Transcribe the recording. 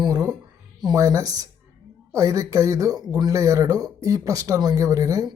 3 minus ಐದಕ್ಕೆ ಐದು ಗುಂಡ್ಲೆ ಎರಡು. ಈ ಪ್ಲಸ್ ಟರ್ಮ್ ಹಂಗೆ ಬರೀರಿ.